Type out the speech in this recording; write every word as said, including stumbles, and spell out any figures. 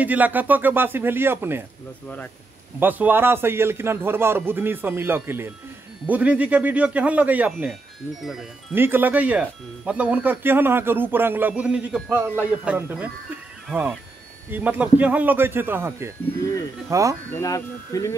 जिला कतऽ के वासी भेलियै अपने? बसवारा के। बसवारा से एलखिन हन ढोरबा और बुधनी से मिलऽ के लेल। बुधनी जी के वीडियो केहन लगैया अपने? नीक लगैया। नीक लगैया? मतलब हुनकर केहन अहाँके रूप रंग लग बुधनी जी के लाइए फ्रंट में। हाँ, ई मतलब केहन लगै छै तऽ अहाँके? हाँ, जेना फिल्मी।